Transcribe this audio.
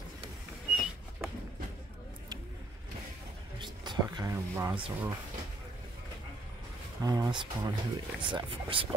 There's Tuck Iron Rosor. Oh, spawn. Who is that for spawn?